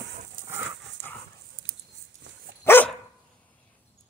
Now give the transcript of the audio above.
(no speech)